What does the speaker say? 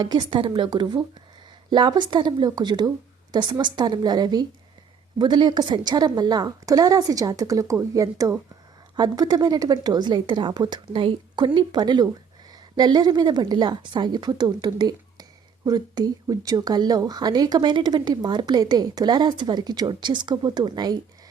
భాగ్యస్థానంలో గురువు, లాభస్థానంలో కుజుడు, దశమస్థానంలో రవి, బుధుల యొక్క సంచారం వల్ల తులారాశి జాతకులకు ఎంతో అద్భుతమైనటువంటి రోజులైతే రాబోతున్నాయి. కొన్ని పనులు నల్లేరు మీద బండిలా సాగిపోతూ ఉంటుంది. వృత్తి ఉద్యోగాల్లో అనేకమైనటువంటి మార్పులైతే తులారాశి వారికి చోటు చేసుకోబోతూ ఉన్నాయి.